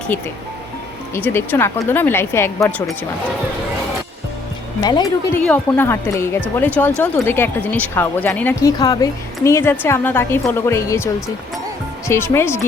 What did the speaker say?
খেতে। এই যে দেখছো নাকলদোলা, আমি লাইফে একবার চড়েছি মাত্র। মেলায় ঢুকে দেখি অপর্ণা হাঁটতে লেগে গেছে, বলে চল চল তোদেরকে একটা জিনিস খাওয়াবো, জানি না কি খাওয়াবে, নিয়ে যাচ্ছে, আমরা তাকেই ফলো করে এগিয়ে চলছি। শেষমেশ।